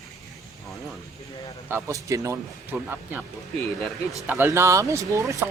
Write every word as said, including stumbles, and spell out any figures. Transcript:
Oh, yun. Tapos, tune, tune up niya, feeler gauge. Tagal namin, siguro isang